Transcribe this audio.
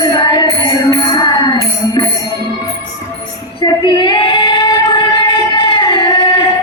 பெருமானே. சக்திவேல் முருகனுக்கு.